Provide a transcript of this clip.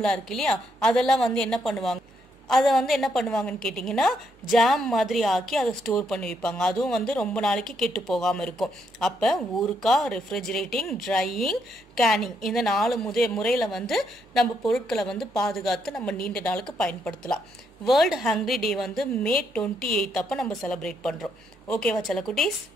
இருக்கு இல்லையா, அதெல்லாம் வந்து என்ன பண்ணுவாங்க, அதை வந்து என்ன பண்ணுவாங்கன்னு கேட்டிங்கன்னா ஜாம் மாதிரி ஆக்கி அதை ஸ்டோர் பண்ணி வைப்பாங்க. அதுவும் வந்து ரொம்ப நாளைக்கு கெட்டு போகாமல் இருக்கும். அப்போ ஊறுகாய், ரெஃப்ரிஜரேட்டிங், ட்ரையிங், கேனிங் இந்த நாலு முறையில் வந்து நம்ம பொருட்களை வந்து பாதுகாத்து நம்ம நீண்ட நாளுக்கு பயன்படுத்தலாம். வேர்ல்டு ஹங்க்ரி டே வந்து May 28 அப்போ நம்ம செலிப்ரேட் பண்ணுறோம். ஓகேவா செல்லக்குட்டீஸ்?